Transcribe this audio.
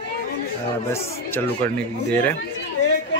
बस चालू करने की देर है।